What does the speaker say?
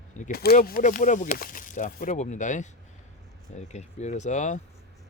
이렇게 뿌려보게. 자, 뿌려봅니다. 이렇게 뿌려서.